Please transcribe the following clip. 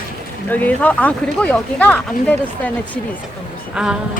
여기서 아, 그리고 여기가 안데르센의 집이 있었던 곳이에요. 아.